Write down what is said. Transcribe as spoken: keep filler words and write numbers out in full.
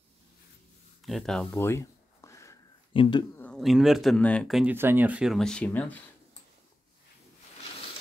Это обои. Инверторный кондиционер фирмы Siemens.